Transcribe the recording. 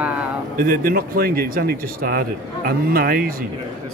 Wow. They're not cleaned yet, it's only just started. Amazing.